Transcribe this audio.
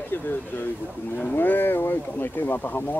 Il y avait déjà eu beaucoup de monde. Ouais, quand on était, apparemment.